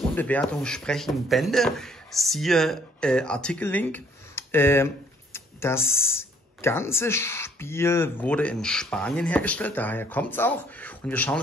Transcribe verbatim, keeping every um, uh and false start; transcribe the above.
Und Bewertung sprechen Bände. Siehe äh, Artikellink. Äh, das ganze Spiel wurde in Spanien hergestellt, daher kommt's auch. Und wir schauen